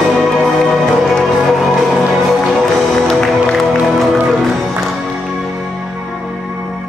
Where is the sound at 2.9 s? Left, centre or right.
Centre.